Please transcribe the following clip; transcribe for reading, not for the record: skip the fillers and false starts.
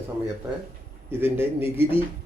സമയത്ത് ഇതിന്റെ നികുതി.